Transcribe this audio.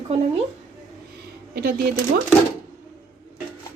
এখন আমি এটা দিয়ে দেব।